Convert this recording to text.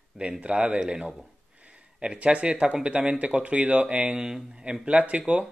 de entrada de Lenovo. El chasis está completamente construido en plástico.